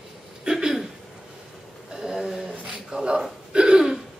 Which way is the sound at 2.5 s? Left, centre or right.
Right.